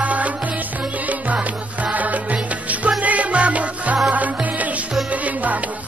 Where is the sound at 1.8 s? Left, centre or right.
Right.